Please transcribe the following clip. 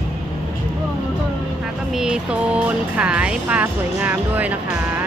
ค่ะก็มีโซนขายปลาสวยงามด้วยนะคะ